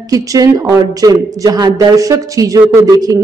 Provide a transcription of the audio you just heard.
Kitchen और gym, जहां दर्शक चीजों को देखेंगे।